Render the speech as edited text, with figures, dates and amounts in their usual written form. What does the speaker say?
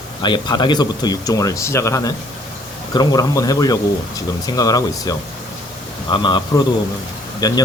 아예 바닥에서부터 육종을 시작을 하는 그런 걸 한번 해보려고 지금 생각을 하고 있어요. 아마 앞으로도 몇 년.